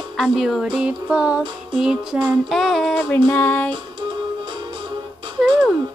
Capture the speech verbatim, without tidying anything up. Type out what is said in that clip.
I'm beautiful each and every night. Woo.